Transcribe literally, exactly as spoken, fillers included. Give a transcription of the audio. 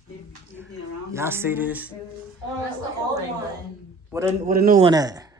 Y'all see this? Oh, that's the old one. What a, what a new one at?